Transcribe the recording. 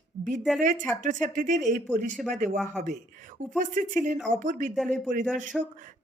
বিদ্যালয়ের ছাত্রছাত্রীদের এই পরিষেবা দেওয়া হবে। উপস্থিত ছিলেন অপর বিদ্যালয় পরিদর্শক।